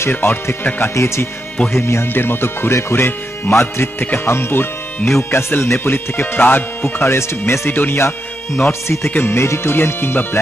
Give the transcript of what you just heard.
অর্ধেকটা কাটিয়েছি বোহেমিয়ানদের মতো ঘুরে ঘুরে, মাদ্রিদ থেকে হামবুর্গ, নিউক্যাসল, নেপোলি থেকে প্রাগ, বুখারেস্ট, মেসিডোনিয়া, নর্থ সি থেকে মেডিটেরিয়ান কিংবা।